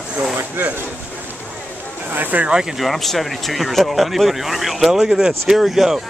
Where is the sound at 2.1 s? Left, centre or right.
Right.